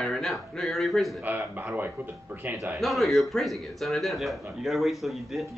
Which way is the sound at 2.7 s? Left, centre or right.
Centre.